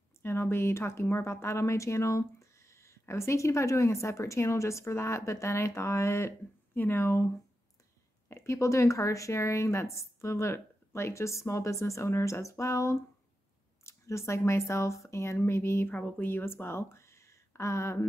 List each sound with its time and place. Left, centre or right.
0.2 s speech: left
8.3 s speech: left